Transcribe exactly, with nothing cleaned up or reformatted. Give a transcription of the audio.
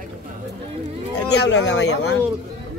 El diablo la va a llevar.